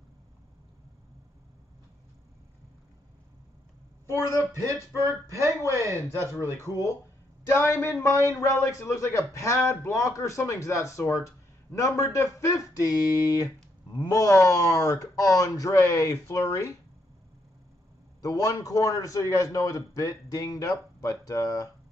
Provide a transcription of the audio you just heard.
For the Pittsburgh Penguins, that's really cool. Diamond Mine Relics, it looks like a pad blocker, something to that sort. Numbered to 50, Marc-Andre Fleury. The one corner, just so you guys know, is a bit dinged up, but